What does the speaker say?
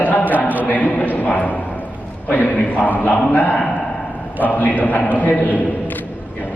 กระทั่งยานยนต์ในยุคปัจจุบัน ก็ยังมีความล้ำหน้ากว่าผลิตภัณฑ์ประเภทอื่น อย่าง